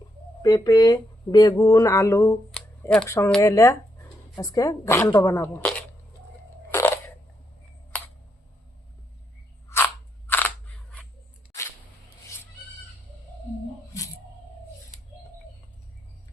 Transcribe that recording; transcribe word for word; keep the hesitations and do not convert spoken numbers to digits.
পেঁপে, বেগুন, আলু একসঙ্গে এলে আজকে ঘান্ট বানাবো।